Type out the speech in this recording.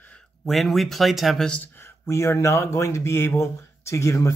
When we play Tempest, we are not going to be able to give him a